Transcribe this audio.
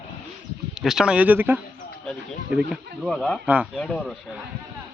ಎಷ್ಟಣ್ಣ age ಅದಕ್ಕೆ? ಅದಕ್ಕೆ? ಇದಕ್ಕೆ? ಇರುವಾಗ ಹಾಂ. 2.5 ವರ್ಷ.